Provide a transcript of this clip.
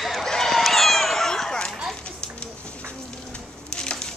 Deep fry.